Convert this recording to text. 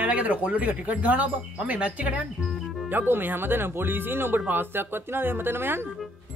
ගෙදර කොල්ලෝ ටික ක්‍රිකට් ගහනවා බං. මම මේ මැච් එකට යන්නේ. යකෝ මේ හැමතැනම පොලිසිය ඉන්නේ, උඹට පාස් එකක්වත් තියනවද හැමතැනම යන්න?